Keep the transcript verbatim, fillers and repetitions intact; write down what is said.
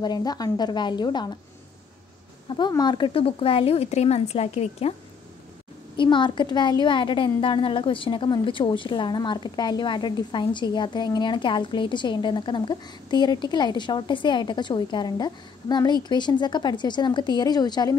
പറയുന്നത് under valued ആണ്. അപ്പോൾ market to book value ഇത്രയും മനസ്സിലാക്കി വെക്കുക. ഈ market value added എന്താണെന്നുള്ള ക്വസ്റ്റ്യനൊക്കെ മുൻപ് ചോദിച്ചിട്ടുള്ളതാണ്. Market value added define ചെയ്യാത്ത എങ്ങനെയാണ് കാൽക്കുലേറ്റ് ചെയ്യേണ്ടതെന്നൊക്കെ നമുക്ക് തിയറിറ്റിക്കലായിട്ട് ഷോർട്ട് എസ്സേ ആയിട്ടൊക്കെ ചോദിക്കാറുണ്ട്. അപ്പോൾ നമ്മൾ ഇക്വേഷൻസ് ഒക്കെ പഠിച്ച് വെച്ചാൽ നമുക്ക് തിയറി ചോദിച്ചാലും.